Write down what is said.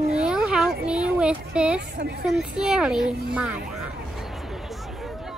You help me with this? Sincerely, Maya.